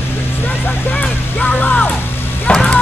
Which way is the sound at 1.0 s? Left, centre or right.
Centre.